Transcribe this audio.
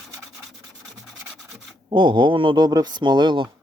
Ого, воно добре всмалило.